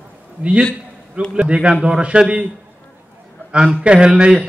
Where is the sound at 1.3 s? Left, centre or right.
Centre.